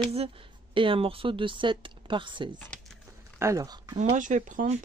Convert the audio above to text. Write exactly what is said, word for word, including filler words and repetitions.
Et un morceau de sept par seize. Alors, moi je vais prendre